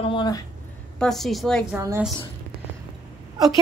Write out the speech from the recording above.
I don't want to bust these legs on this. Okay.